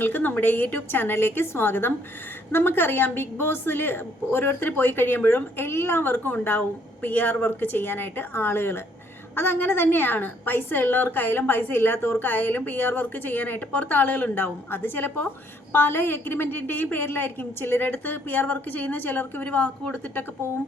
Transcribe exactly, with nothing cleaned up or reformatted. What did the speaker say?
നിങ്ങൾക്ക് നമ്മുടെ യൂട്യൂബ് ചാനലിലേക്ക് സ്വാഗതം. നമുക്കറിയാം, ബിഗ് ബോസിൽ ഓരോരുത്തർ പോയി കഴിയുമ്പോഴും എല്ലാവർക്കും ഉണ്ടാവും P R work ചെയ്യാനായിട്ട് ആളുകൾ. അതങ്ങനെ തന്നെയാണ്. പൈസ ഉള്ളവർക്കായാലും പൈസ ഇല്ലാത്തവർക്കായാലും P R work ചെയ്യാനായിട്ട് പുറത്ത് ആളുകളുണ്ടാവും. അത് ചിലപ്പോൾ പല എഗ്രിമെൻറ്റിന്റെയും പേരിലായിരിക്കും. ചിലരടുത്ത് P R work ചെയ്യുന്ന ചിലർക്ക് ഇവർ വാക്ക് കൊടുത്തിട്ടൊക്കെ പോവും.